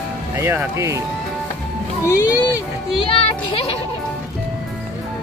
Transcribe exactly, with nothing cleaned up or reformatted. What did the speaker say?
Ayo Haki. Ih, iya deh.